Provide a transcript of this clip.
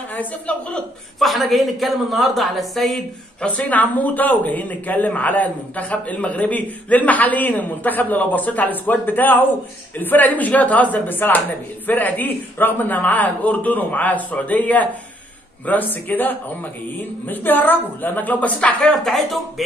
اسف لو غلطت. فإحنا جايين نتكلم النهارده على السيد حسين عموتة، وجايين نتكلم على المنتخب المغربي للمحليين. المنتخب اللي لو بصيت على ال squad بتاعه، الفرقة دي مش جاية تهزر بالصلاة على النبي. الفرقة دي رغم انها معاها الأردن ومعاها السعودية بس كده، هم جايين مش بيهرجوا، لأنك لو بصيت على القائمة بتاعتهم.